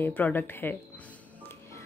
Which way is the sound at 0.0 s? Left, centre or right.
Left.